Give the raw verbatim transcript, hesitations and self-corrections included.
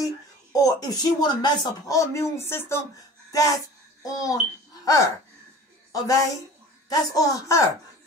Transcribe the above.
Or if she wanna mess up her immune system, that's on her. Okay? That's on her.